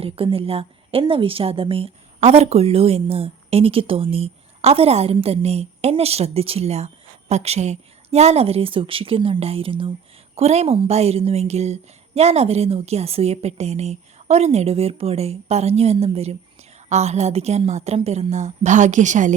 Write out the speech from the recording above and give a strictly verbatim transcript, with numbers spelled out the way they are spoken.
പരക്കുന്നില്ല എന്ന വിഷാദമേ അവർക്കുള്ളൂ എന്ന് എനിക്ക് തോന്നി. അവരാരും തന്നെ എന്നെ ശ്രദ്ധിച്ചില്ല. പക്ഷേ ഞാൻ അവരെ സൂക്ഷിക്കുന്നുണ്ടായിരുന്നു. കുറേ മുമ്പായിരുന്നുവെങ്കിൽ ഞാൻ അവരെ നോക്കി അസൂയപ്പെട്ടേനെ. ഒരു നെടുവീർപ്പോടെ പറഞ്ഞുവെന്നും വരും. ആഹ്ലാദിക്കാൻ മാത്രം പിറന്ന ഭാഗ്യശാലി.